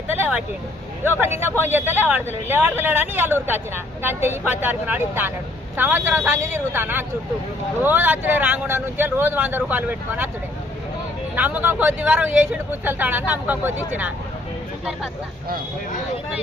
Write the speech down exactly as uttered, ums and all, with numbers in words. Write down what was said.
లేవట్టిండు. ఒక నిన్న ఫోన్ చేస్తే లేవాడతలేడు, లేవాడతలేడు అని ఇవాళ ఊరికి వచ్చిన. అంతే ఈ పది తారీఖు నాడు ఇస్తా అన్నాడు. సంవత్సరం సంధి తిరుగుతానా చుట్టూ, రోజు వచ్చుడే రాంగుండా నుంచి రోజు వంద రూపాయలు పెట్టుకొని వచ్చుడే. నమ్మకం కొద్ది వరకు చేసిండు పుస్తలు తాడని నమ్మకం కొద్ది ఇచ్చిన.